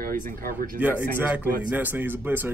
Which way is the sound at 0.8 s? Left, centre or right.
Right.